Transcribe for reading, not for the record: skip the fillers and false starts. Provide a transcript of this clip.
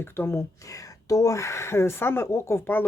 Тому, то саме око впало.